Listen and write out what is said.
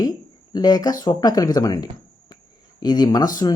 లేక స్వప్న కల్పితమనండి, ఇది మనస్సు.